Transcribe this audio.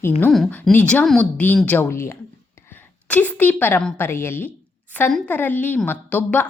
ಇನ್ನು ನಿಜಾಮುದ್ದೀನ್ ಜೌಲಿಯಾ ಚಿಸ್ತಿ ಪರಂಪರೆಯಲ್ಲಿ ಸಂತರಲ್ಲಿ ಮತ್ತೊಬ್ಬ.